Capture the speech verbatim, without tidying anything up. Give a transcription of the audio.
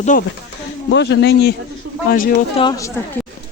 Добре. Боже, нині ажіотаж такий.